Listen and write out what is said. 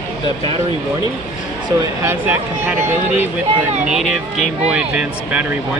The battery warning. So it has that compatibility with the native Game Boy Advance battery warning.